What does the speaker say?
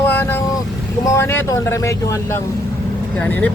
Gumawa nito, remedyohan lang. Yan, ini.